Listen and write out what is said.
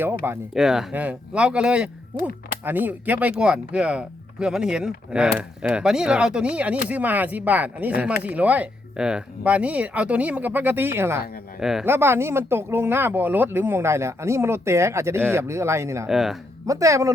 ยวบาดนี้ เออ เออเราก็เลยอู้อันนี้เก็บไว้ก่อนเพื่อมันเห็นนะ เออเออ บาดนี้เราเอาตัวนี้อันนี้ซื้อมา50 บาท อันนี้ซื้อมา400 เออ บาดนี้เอาตัวนี้มันก็ปกตินั่นล่ะ เออ แล้วบาดนี้มันตกลงหน้าเบาะรถหรือมองใดแหละอันนี้มันรถแตกอาจจะได้เหยียบหรืออะไรนี่แหละ เออ มันแตกมัน